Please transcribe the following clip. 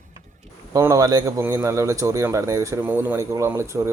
അപ്പോൾ നമ്മുടെ വലയൊക്കെ പൊങ്ങി നല്ലപോലെ ചൊറിയുണ്ടായിരുന്നു. ഏകദേശം ഒരു 3 മണിക്കൂർ നമ്മൾ ചൊറി.